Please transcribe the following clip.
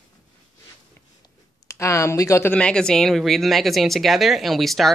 We go through the magazine, we read the magazine together, and we start